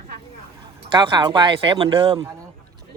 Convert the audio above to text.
ก้าวขาลงไป safe เหมือนเดิม